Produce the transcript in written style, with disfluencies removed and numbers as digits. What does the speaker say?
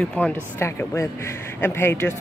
Coupon to stack it with and pay just